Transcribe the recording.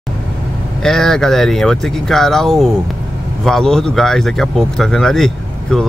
É, galerinha, eu vou ter que encarar o valor do gás daqui a pouco, tá vendo ali? Aquilo